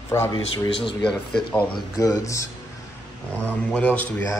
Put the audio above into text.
For obvious reasons, we got to fit all the goods. What else do we have?